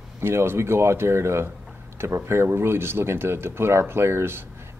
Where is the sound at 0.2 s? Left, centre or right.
Right.